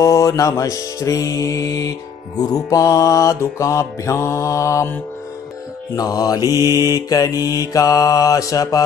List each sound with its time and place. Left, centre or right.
0.0 s music: left
5.9 s mantra: left
6.4 s mantra: right
6.8 s mantra: left